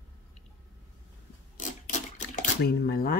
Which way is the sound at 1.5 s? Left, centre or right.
Left.